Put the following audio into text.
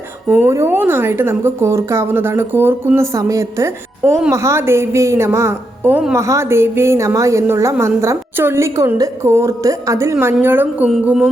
ഓരോന്നായിട്ട് നമുക്ക് കോർക്കാവുന്നതാണ്. കോർക്കുന്ന സമയത്ത് ഓം മഹാദേവ്യൈ നമ, ഓം മഹാദേവ്യൈ നമ എന്നുള്ള മന്ത്രം ചൊല്ലിക്കൊണ്ട് കോർത്ത് അതിൽ മഞ്ഞളും കുങ്കുമവും.